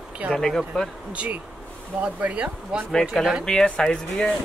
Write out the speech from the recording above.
गले के ऊपर। जी बहुत बढ़िया। इसमें कलर भी है, साइज भी है।